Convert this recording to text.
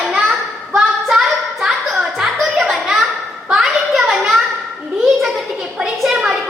ವಾಕ್ಚಾತುರ್ಯವನ್ನ, ಪಾಂಡಿತ್ಯವನ್ನ ಇಡೀ ಜಗತ್ತಿಗೆ ಪರಿಚಯ.